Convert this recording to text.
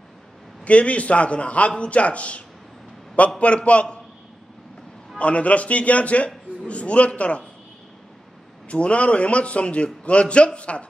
કેવી સાધના! હાથ ઊંચા છે, પગ પર પગ, અને દ્રષ્ટિ ક્યાં છે? સુરત તરફ. જોનારો એમ જ સમજે ગજબ સાધના.